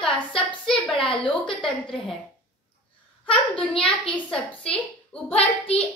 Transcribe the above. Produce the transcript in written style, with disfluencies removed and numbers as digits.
का सबसे बड़ा लोकतंत्र है। हम दुनिया की सबसे उभरती।